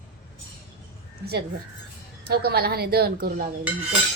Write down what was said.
ह्याच्यात भर. हो का, मला हानी दळण करू लागायला.